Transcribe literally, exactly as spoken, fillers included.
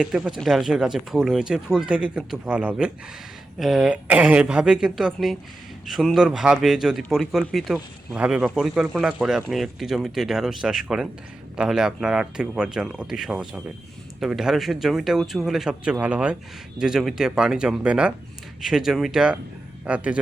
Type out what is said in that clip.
দেখতে পাচ্ছেন ঢ্যাঁড়সের গাছে ফুল হয়েছে, ফুল থেকে কিন্তু ফল হবে। এভাবে কিন্তু আপনি সুন্দরভাবে যদি পরিকল্পিতভাবে বা পরিকল্পনা করে আপনি একটি জমিতে ঢ্যাঁড়স চাষ করেন, তাহলে আপনার আর্থিক উপার্জন অতি সহজ হবে। তবে ঢ্যাঁড়সের জমিটা উঁচু হলে সবচেয়ে ভালো হয়। যে জমিতে পানি জমবে না সে জমিটাতে।